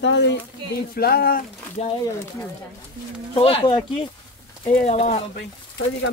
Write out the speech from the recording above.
Está de inflada ya ella de aquí. Todo esto de aquí, ella ya va prácticamente.